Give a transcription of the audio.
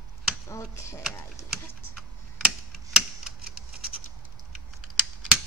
Okay, I get it.